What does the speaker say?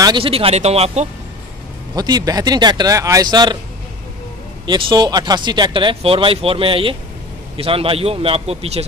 आगे से दिखा देता हूँ आपको, बहुत ही बेहतरीन ट्रैक्टर है, आयसर 188 ट्रैक्टर है, 4x4 में है ये। किसान भाइयों मैं आपको पीछे से।